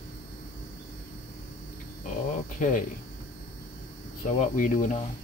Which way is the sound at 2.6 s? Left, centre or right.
Left.